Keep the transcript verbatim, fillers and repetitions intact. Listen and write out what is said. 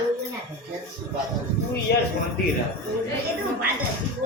તું યાર શાંતિ રાખ. એ તો.